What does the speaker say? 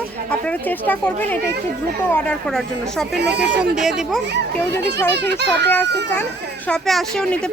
আপনারা চেষ্টা করবেন এটা একটু দ্রুত অর্ডার করার জন্য। শপের লোকেশন দিয়ে দিব, কেউ যদি সরাসরি শপে আসতে চান শপে আসেও নিতে।